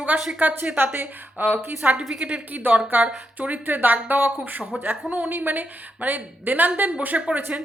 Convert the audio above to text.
যোগা শেখাচ্ছে, তাতে কি সার্টিফিকেটের কি দরকার, চরিত্রে দাগ দেওয়া খুব সহজ। এখনও উনি মানে মানে দেনান দেন বসে পড়েছেন।